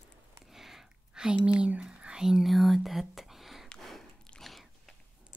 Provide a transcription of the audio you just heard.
I mean, I know that.